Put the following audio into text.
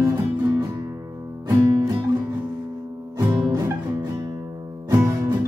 (no speech)